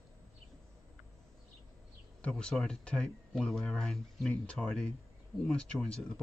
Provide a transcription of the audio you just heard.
Double-sided tape all the way around, neat and tidy, almost joins at the